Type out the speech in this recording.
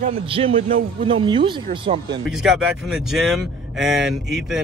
Out in the gym with no music or something. We just got back from the gym and Ethan